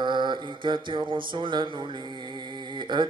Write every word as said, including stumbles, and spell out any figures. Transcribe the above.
رسلا أولي.